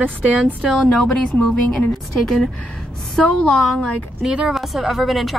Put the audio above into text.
A standstill, nobody's moving, and it's taken so long. Like, neither of us have ever been in traffic.